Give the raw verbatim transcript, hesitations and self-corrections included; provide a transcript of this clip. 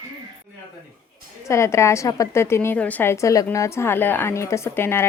चला तर अशा पद्धतीने तुळशाईचं लग्न झालं आणि इथं सत्यनारायण.